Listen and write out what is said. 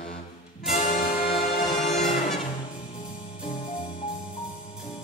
(no speech)